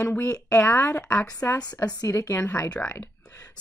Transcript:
And we add excess acetic anhydride.